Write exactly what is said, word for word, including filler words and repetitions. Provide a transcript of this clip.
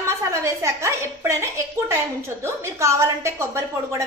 మసాలా వేసాక ఎప్పుడైనా ఎక్కువ టైం ఉంచొద్దు. మీరు కావాలంటే కొబ్బరి పొడి కూడా.